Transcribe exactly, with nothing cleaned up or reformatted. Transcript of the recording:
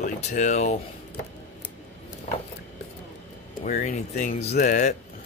Really tell where anything's at.